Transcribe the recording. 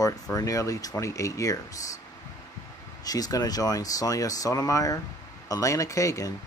For nearly 28 years. She's going to join Sonia Sotomayor, Elena Kagan,